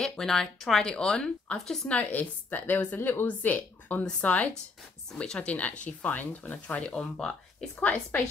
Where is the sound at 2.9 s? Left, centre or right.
Left.